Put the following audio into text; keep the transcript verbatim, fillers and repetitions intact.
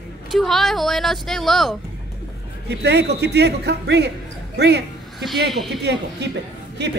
Too high, Helena. Stay low. Keep the ankle, keep the ankle. Come, bring it, bring it. Keep the ankle, keep the ankle, keep it, keep it.